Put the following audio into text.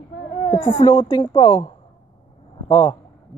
Nagfo-floating pa oh. Oh.